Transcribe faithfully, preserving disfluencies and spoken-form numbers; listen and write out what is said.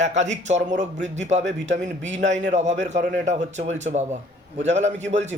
একাধিক চর্মরোগ বৃদ্ধি পাবে, ভিটামিন বি নাইনের অভাবের কারণে এটা হচ্ছে বলছে বাবা। বোঝা গেল আমি কি বলছি?